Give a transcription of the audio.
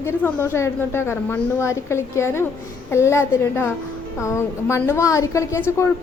സന്തോഷമായിരുന്നു കേട്ടോ. കാരണം മണ്ണ് വാരി കളിക്കാനും എല്ലാത്തിനും കേട്ടോ. മണ്ണ് വാരി കളിക്കാൻ വെച്ചാൽ.